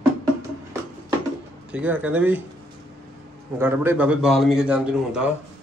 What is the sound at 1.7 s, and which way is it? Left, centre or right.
Speech, centre.